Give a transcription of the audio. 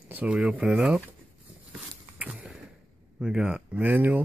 So we open it up. We got manual.